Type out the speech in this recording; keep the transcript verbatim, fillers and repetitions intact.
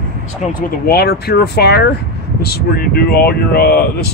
This comes with a water purifier. This is where you do all your, uh, this